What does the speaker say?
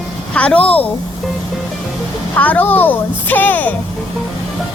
바로 새.